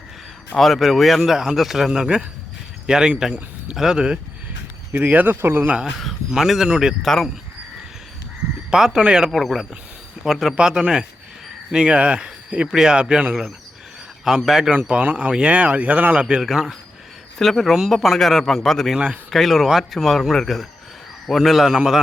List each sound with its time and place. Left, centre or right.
0.6 s speech: centre
4.9 s speech: right
5.4 s speech: right
5.6 s speech: right
6.3 s speech: centre
7.0 s speech: centre
8.7 s speech: centre
9.3 s speech: centre; by 13.3 s right
14.3 s speech: centre
14.8 s speech: right
16.2 s speech: centre
17.3 s speech: centre